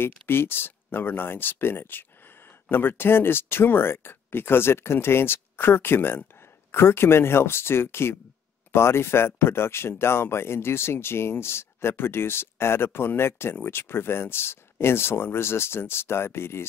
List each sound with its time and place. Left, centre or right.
0.0 s speech: left